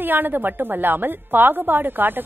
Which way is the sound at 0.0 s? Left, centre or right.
Right.